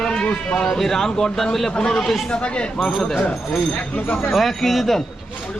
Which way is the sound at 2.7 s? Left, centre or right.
Centre.